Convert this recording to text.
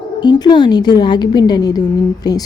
ఇంట్లో అనేది రాగి పిండి అనేది ఉంది ఫ్రెండ్స్.